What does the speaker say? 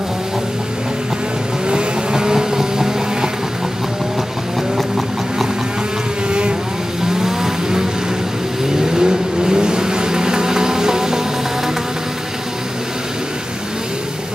(no speech)